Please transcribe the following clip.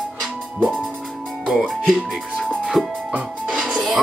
Whoa, going hit niggas.